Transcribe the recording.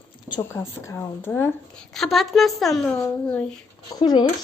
Çok az kaldı. Kapatmazsan ne olur? Kurur.